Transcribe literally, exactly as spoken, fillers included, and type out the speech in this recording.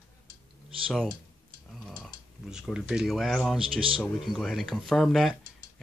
So uh, we'll just go to video add-ons just so we can go ahead and confirm that.